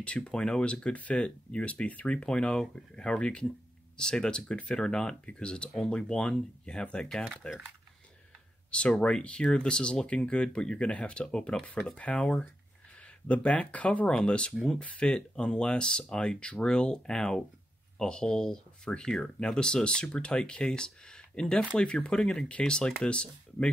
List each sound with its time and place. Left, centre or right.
0.0 s speech: left
2.2 s speech: centre
8.6 s speech: left
13.3 s speech: left
14.0 s speech: centre